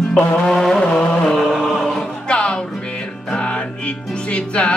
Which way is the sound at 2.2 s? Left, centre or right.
Left.